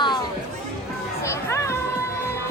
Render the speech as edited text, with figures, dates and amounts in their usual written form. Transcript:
Say hi!